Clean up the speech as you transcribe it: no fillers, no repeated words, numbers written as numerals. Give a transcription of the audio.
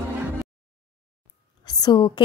So,